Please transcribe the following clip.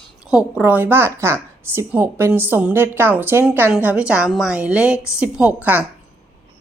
600 บาทค่ะ 16 เป็นสมเด็จเก่าเช่นกันค่ะพี่จ๋าหมายเลข 16 ค่ะ